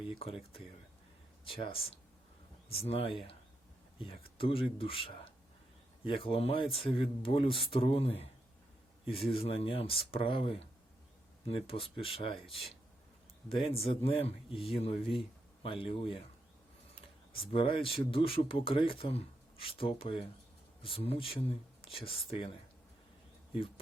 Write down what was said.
Корективи. Час знає, як тужить душа, як ламаються від болю струни, і зі знанням справи не поспішаючи, день за днем її нові малює, збираючи душу по крихтам, штопає змучені частини. І в